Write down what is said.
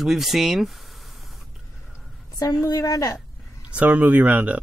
We've seen. Summer Movie Roundup. Summer Movie Roundup.